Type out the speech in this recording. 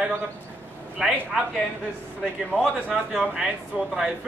Hat ein leicht abgeändertes Reglement, das heißt, wir haben 1, 2, 3,